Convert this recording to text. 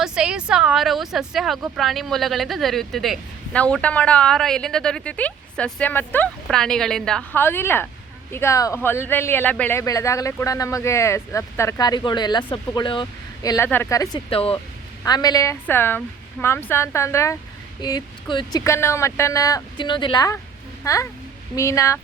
ಸೇವಿಸೋ ಆಹಾರವು ಸಸ್ಯ ಹಾಗೂ ಪ್ರಾಣಿ ಮೂಲಗಳಿಂದ ದೊರೆಯುತ್ತದೆ. ನಾವು ಊಟ ಮಾಡೋ ಆಹಾರ ಎಲ್ಲಿಂದ ದೊರೀತೈತಿ? ಸಸ್ಯ ಮತ್ತು ಪ್ರಾಣಿಗಳಿಂದ, ಹೌದಿಲ್ಲ? ಈಗ ಹೊಲದಲ್ಲಿ ಎಲ್ಲ ಬೆಳೆ ಬೆಳೆದಾಗಲೇ ಕೂಡ ನಮಗೆ ತರಕಾರಿಗಳು, ಎಲ್ಲ ಸೊಪ್ಪುಗಳು, ಎಲ್ಲ ತರಕಾರಿ ಸಿಗ್ತವೆ. ಆಮೇಲೆ ಮಾಂಸ ಅಂತಂದ್ರೆ ಈ ಚಿಕನ್, ಮಟನ್ ತಿನ್ನೋದಿಲ್ಲ. ಹಾಂ, ಮೀನು.